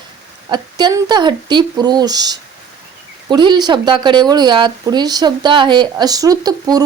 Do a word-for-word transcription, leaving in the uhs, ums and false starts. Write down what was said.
अत्यंत हट्टी पुरुष. पुढील शब्दाकडे वळूयात. पुढील शब्द आहे अश्रुतपूर्व.